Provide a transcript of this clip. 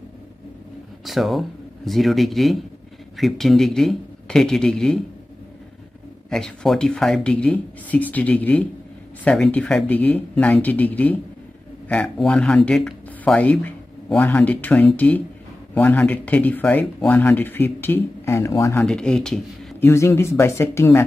So 0 degree, 15 degree, 30 degree, 45 degree, 60 degree, 75 degree, 90 degree, 105, 120, 135, 150 and 180. Using this bisecting method.